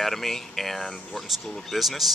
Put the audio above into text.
Academy and Wharton School of Business.